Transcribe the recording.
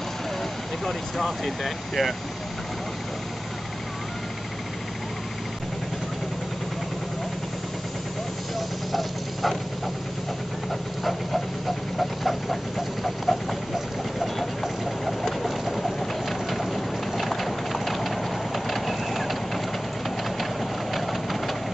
They got it started then. Yeah.